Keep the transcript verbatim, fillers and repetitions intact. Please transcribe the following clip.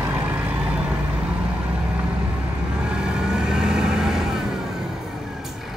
(no speech)